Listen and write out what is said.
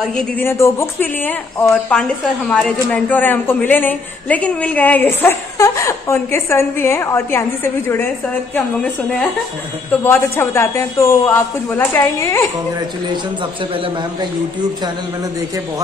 और ये दीदी ने 2 बुक्स भी लिए हैं और पांडे सर हमारे जो मेंटोर हैं हमको मिले नहीं, लेकिन मिल गए हैं ये सर, उनके सन भी हैं और टियांसी से भी जुड़े हैं सर के हम लोगों ने सुने हैं तो बहुत अच्छा बताते हैं। तो आप कुछ बोलना चाहेंगे? कॉन्ग्रेचुलेशन सबसे पहले मैम का यूट्यूब चैनल मैंने देखे, बहुत।